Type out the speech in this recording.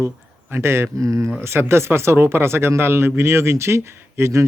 అంటే శబ్ద స్పర్శ రూప రసగంధాలను వినియోగించి యజ్ఞం.